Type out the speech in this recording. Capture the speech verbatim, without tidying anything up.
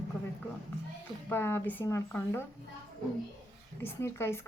ಹಾಕೋಬೇಕು. ತುಪ್ಪ ಬಿಸಿ ಮಾಡಿಕೊಂಡು ಬಿಸಿನೀರು ಕಾಯಿಸ್ಕೊ.